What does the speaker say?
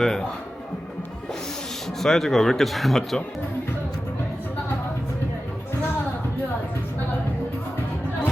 사이즈가 왜 이렇게 잘 맞죠? 지나가다가 돌려야지. 지나가다가.